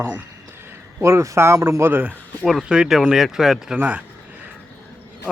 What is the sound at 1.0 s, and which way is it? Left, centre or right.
A man's voice, right.